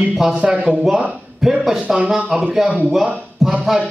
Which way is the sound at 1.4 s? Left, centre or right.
Centre.